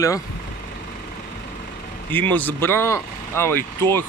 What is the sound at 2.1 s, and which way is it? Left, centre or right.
Speech, centre.